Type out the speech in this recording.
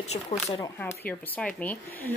Which of course I don't have here beside me.